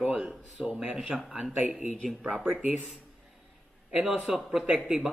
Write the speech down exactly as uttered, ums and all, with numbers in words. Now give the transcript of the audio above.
So, meron siyang anti-aging properties and also protective.